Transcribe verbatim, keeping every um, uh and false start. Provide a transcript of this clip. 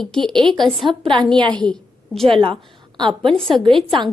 की एक असा प्राणी आहे ज्याला आपण सगळे चांगले.